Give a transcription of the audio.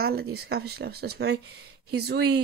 Diosgrafische Love Neu. Hisui.